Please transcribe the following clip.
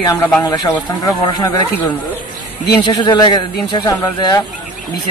আমরা বাংলাদেশে অবস্থান করে পড়াশোনা করে কি করবো? দিন শেষে চলে গেছে, দিন শেষে আমরা যা।